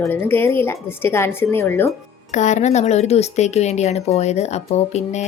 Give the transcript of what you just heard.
ഒന്നും കയറിയില്ല, ജസ്റ്റ് കാണിച്ചെന്നേ ഉള്ളൂ. കാരണം നമ്മൾ ഒരു ദിവസത്തേക്ക് വേണ്ടിയാണ് പോയത്. അപ്പോൾ പിന്നെ